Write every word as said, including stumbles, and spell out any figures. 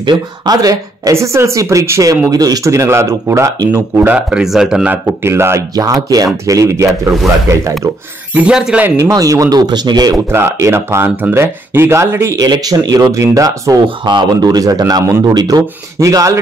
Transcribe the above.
ಆದ್ರೆ S S L C ಪರೀಕ್ಷೆ ಮುಗಿದು ಇಷ್ಟು ದಿನಗಳಾದ್ರೂ ಕೂಡ ಇನ್ನೂ ಕೂಡ ರಿಸಲ್ಟ್ ಅನ್ನ ಕೊಟ್ಟಿಲ್ಲ ಯಾಕೆ ಅಂತ ಹೇಳಿ ವಿದ್ಯಾರ್ಥಿಗಳು ಕೂಡ ಕೇಳ್ತಾ ಇದ್ರು. ವಿದ್ಯಾರ್ಥಿಗಳೇ, ನಿಮ್ಮ ಈ ಒಂದು ಪ್ರಶ್ನೆಗೆ ಉತ್ತರ ಏನಪ್ಪಾ ಅಂತಂದ್ರೆ, ಈಗ ಆಲ್ರೆಡಿ ಎಲೆಕ್ಷನ್ ಇರೋದ್ರಿಂದ ಸೊ ಆ ಒಂದು ರಿಸಲ್ಟ್ ಅನ್ನ ಮುಂದೂಡಿದ್ರು. ಈಗ ಆಲ್ರೆಡಿ.